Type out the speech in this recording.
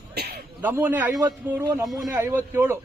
ನಮೂನೆ 53, ನಮೂನೆ 57.